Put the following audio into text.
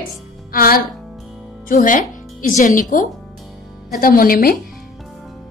Our जो है इस जर्नी को खत्म होने में।